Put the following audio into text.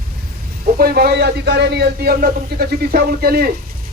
उपविभागीय अधिकाऱ्यांनी SDM न तुमची कशी दिशाभूल केली?